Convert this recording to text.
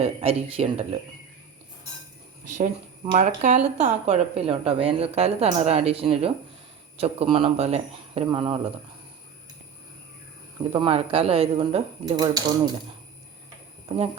അരിച്ചിയുണ്ടല്ലോ. പക്ഷേ മഴക്കാലത്ത് ആ കുഴപ്പമില്ല കേട്ടോ. വേനൽക്കാലത്താണ് റാഡിഷിനൊരു ചൊക്കും മണം പോലെ ഒരു മണമുള്ളത്. ഇതിപ്പോൾ മഴക്കാലം ആയതുകൊണ്ട് വലിയ കുഴപ്പമൊന്നുമില്ല. അപ്പം ഞാൻ